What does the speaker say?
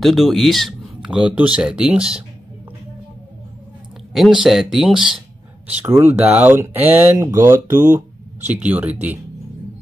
To do is go to settings. In settings, scroll down and go to security.